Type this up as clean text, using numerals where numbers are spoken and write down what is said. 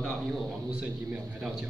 到，因为我网络摄影机没有拍到脚。